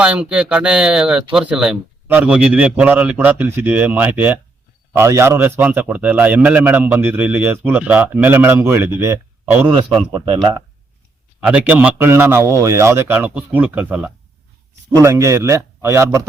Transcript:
ಆಯಮ್ಗೆ ಕಣ್ಣೇ ತೋರಿಸಿಲ್ಲ. ಕೋಲಾರ್ಗೆ ಹೋಗಿದ್ವಿ, ಕೋಲಾರಲ್ಲಿ ಕೂಡ ತಿಳಿಸಿದ್ವಿ ಮಾಹಿತಿ. ಯಾರು ರೆಸ್ಪಾನ್ಸ್ ಕೊಡ್ತಾ ಇಲ್ಲ. MLA madam ಬಂದಿದ್ರು ಇಲ್ಲಿಗೆ ಸ್ಕೂಲ್ ಹತ್ರ. MLA ಮೇಡಮ್ಗೂ ಹೇಳಿದ್ವಿ, ಅವರು ರೆಸ್ಪಾನ್ಸ್ ಕೊಡ್ತಾ ಇಲ್ಲ. ಅದಕ್ಕೆ ಮಕ್ಕಳನ್ನ ನಾವು ಯಾವುದೇ ಕಾರಣಕ್ಕೂ ಸ್ಕೂಲಿಗೆ ಕಳ್ಸಲ್ಲ. ಸ್ಕೂಲ್ ಹಂಗೆ ಇರಲಿ, ಯಾರು ಬರ್ತಾರೆ.